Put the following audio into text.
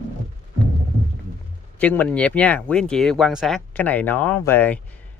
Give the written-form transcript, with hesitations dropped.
Chân mình nhịp nha, quý anh chị quan sát cái này nó về.